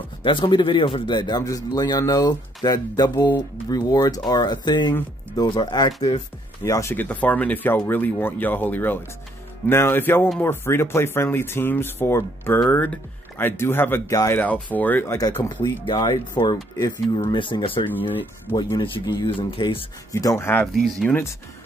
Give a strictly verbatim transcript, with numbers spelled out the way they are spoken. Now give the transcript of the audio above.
That's gonna be the video for today. I'm just letting y'all know that double rewards are a thing. Those are active. Y'all should get the farming if y'all really want y'all holy relics. Now, if y'all want more free-to-play friendly teams for Bird, I do have a guide out for it, like a complete guide for if you were missing a certain unit, what units you can use in case you don't have these units.